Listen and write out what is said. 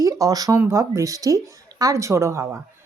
অসম্ভব বৃষ্টি আর ঝোড়ো হাওয়া।